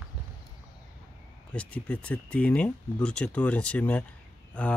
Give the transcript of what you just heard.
Questi pezzettini, il bruciatore insieme a